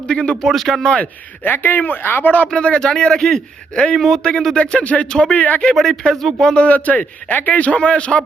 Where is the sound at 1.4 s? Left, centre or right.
Left.